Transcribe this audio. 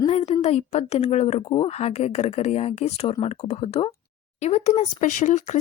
15ರಿಂದ 20 ದಿನಗಳವರೆಗೂ ಹಾಗೆ ಗರ್ಗರಿಯಾಗಿ ಸ್ಟೋರ್ ಮಾಡ್ಕೋಬಹುದು. ಇವತ್ತಿನ ಸ್ಪೆಷಲ್.